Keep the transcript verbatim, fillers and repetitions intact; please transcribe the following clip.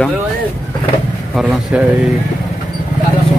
Para lang siya ay.